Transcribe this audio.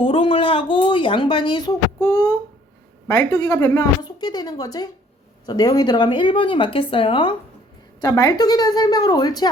조롱을 하고 양반이 속고 말뚝이가 변명하면 속게 되는 거지. 그래서 내용이 들어가면 1번이 맞겠어요. 자, 말뚝에 대한 설명으로 옳지.